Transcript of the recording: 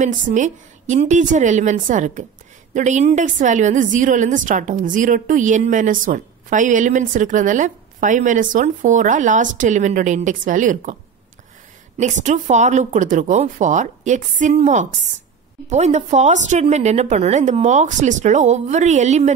எலிமெண்ட்ஸுமே integer எலிமெண்ட்ஸாக இருக்குது. இதோட index value வந்து 0லேருந்து ஸ்டார்ட் ஆகும். 0 to n minus 1. 5 elements இருக்கிறதுனால 5 minus 1 4 last எலிமெண்டோட index value இருக்கும். Next for loop கொடுத்துருக்கோம். For X in marks. இப்போ இந்த ஃபார் ஸ்டேட்மெண்ட் என்ன பண்ணணும்னா, இந்த மார்க்ஸ் லிஸ்ட்ல ஒவ்வொரு எலிமெண்ட்.